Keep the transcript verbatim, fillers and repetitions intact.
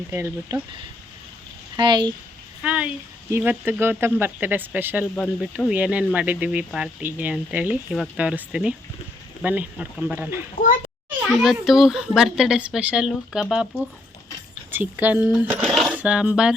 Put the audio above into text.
ಅಂತ ಹೇಳ್ಬಿಟ್ಟು. Hi. Hi. ಇವತ್ತು ಗೌತಮ್ ಬರ್ತ್ಡೇ ಸ್ಪೆಷಲ್ ಬಂದುಬಿಟ್ಟು ಏನೇನು ಮಾಡಿದ್ದೀವಿ ಪಾರ್ಟಿಗೆ ಅಂತೇಳಿ ಇವಾಗ ತೋರಿಸ್ತೀನಿ, ಬನ್ನಿ ನೋಡ್ಕೊಂಬರೋಣ. ಇವತ್ತು ಬರ್ತ್ಡೇ ಸ್ಪೆಷಲ್ಲು ಕಬಾಬು, ಚಿಕನ್ ಸಾಂಬಾರ್.